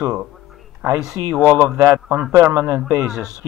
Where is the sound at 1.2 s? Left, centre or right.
Right.